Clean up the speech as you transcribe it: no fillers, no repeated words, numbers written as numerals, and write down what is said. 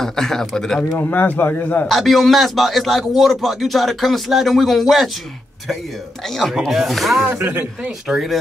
I fucked it up. I be on Matchbox. It's like I be on Matchbox. It's like a water park. You try to come and slide, and we gon' wet you. Damn. Damn. Straight up. Straight.